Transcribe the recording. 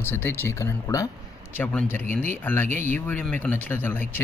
అయితే చేయకండి కూడా చెప్పడం జరిగింది. అలాగే ఈ వీడియో మీకు నచ్చినట్లయితే లైక్ చేయండి.